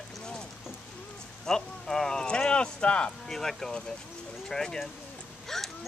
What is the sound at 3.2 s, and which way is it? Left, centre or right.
Speech, centre.